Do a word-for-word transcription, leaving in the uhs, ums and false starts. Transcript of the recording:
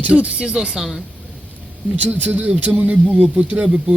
Тут, в СІЗО саме. Ну, це, це, в цьому не було потреби.